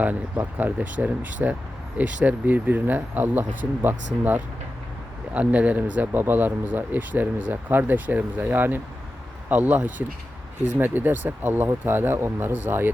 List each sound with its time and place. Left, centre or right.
0.0 s speech: right